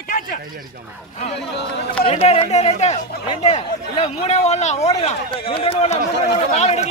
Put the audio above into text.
ரெண்டு ரெண்டு ரெண்டு ரெண்டு இல்ல மூணே ஓடலாம், ஓடுங்க. 3 ரன் ஓடலாம், 3 ரன் ஓடலாம். பால்.